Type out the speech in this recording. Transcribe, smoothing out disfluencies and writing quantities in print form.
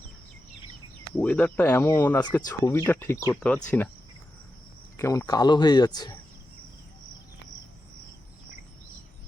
ওয়েদারটা এমন, আজকে ছবিটা ঠিক করতে পারছি না, কেমন কালো হয়ে যাচ্ছে।